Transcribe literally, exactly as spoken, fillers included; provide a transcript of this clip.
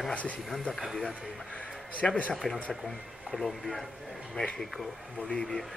Asesinando a candidatos y demás. Se abre esa esperanza con Colombia, México, Bolivia.